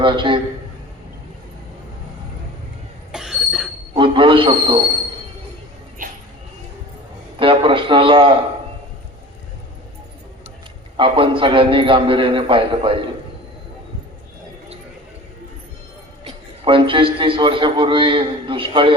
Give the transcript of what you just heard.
कदाचित उद्भवू शकतो. त्या प्रश्नाला आपण सगळ्यांनी गांभीर्याने पाहिलं पाहिजे. 25-30 वर्षापूर्वी दुष्काळी.